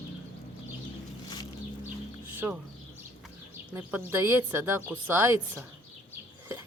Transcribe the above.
Що? Не піддається, да, кусається.